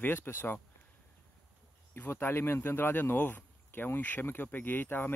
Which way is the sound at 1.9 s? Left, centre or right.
Left.